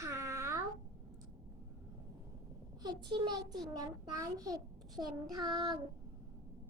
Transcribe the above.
ขาว เห็ดชิเมจิน้ำตาล เห็ดเข็มทอง